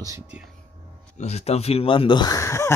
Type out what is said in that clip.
Sitio. Nos están filmando.